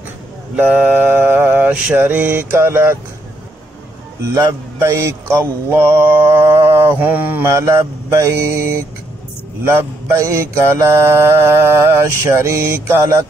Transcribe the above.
لا شريك لك. لبيك اللهم لبيك، لبيك لا شريك لك.